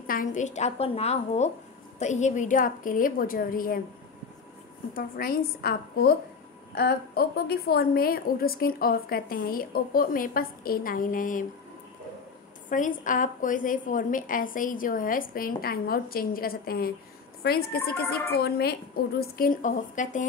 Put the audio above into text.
Time waste आपका ना हो तो ये वीडियो आपके लिए बहुत ज़रूरी है। तो फ्रेंड्स, आपको ओप्पो के फ़ोन में auto screen off कहते हैं। ये ओप्पो मेरे पास A9 है। फ्रेंड्स, आप कोई से फ़ोन में ऐसे ही जो है screen time out change कर सकते हैं। फ्रेंड्स, किसी किसी फ़ोन में auto screen off कहते हैं।